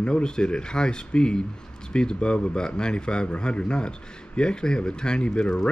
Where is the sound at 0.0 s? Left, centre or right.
Left.